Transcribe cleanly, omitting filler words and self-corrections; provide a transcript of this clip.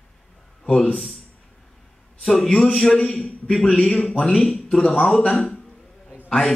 holes. So usually people live only through the mouth and eye.